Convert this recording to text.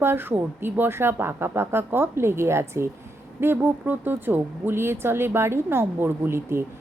সর্দি বসা পাকা পাকা কফ লেগে আছে। দেবব্রত চোখ বুলিয়ে চলে বাড়ির নম্বরগুলিতে।